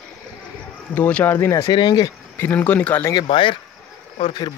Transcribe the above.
2-4 दिन ऐसे रहेंगे, फिर इनको निकालेंगे बाहर और फिर।